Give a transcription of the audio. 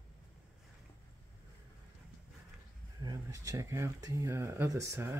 And let's check out the other side.